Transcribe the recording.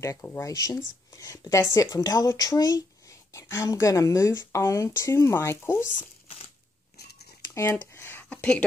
Decorations. But that's it from Dollar Tree. And I'm going to move on to Michael's. And I picked